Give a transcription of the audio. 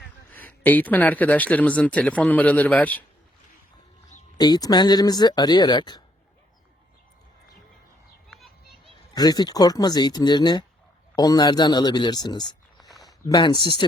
Eğitmen arkadaşlarımızın telefon numaraları var. Eğitmenlerimizi arayarak Refik Korkmaz eğitimlerini onlardan alabilirsiniz. Ben sistem